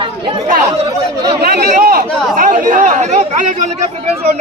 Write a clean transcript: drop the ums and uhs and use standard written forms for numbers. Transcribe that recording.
మీరు కాలేజ్ వాళ్ళకే ప్రిఫరెన్స్.